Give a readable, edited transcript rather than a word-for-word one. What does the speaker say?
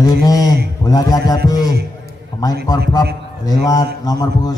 Ini bola dihadapi pemain Porprov lewat nomor punggung.